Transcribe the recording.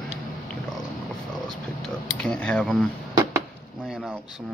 Get all them little fellas picked up. Can't have them laying out some.